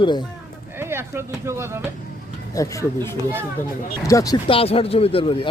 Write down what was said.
এই 100-200 গজ হবে। 100-200 গজ। ধন্যবাদ। যাচ্ছি তাজহাট জমিদার বাড়ি।